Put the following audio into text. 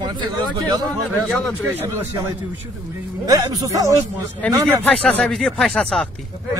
أمِس دِیِو پھَش رژھا، أمِس دِیِو پھَش رژھا اکھ تُہۍ۔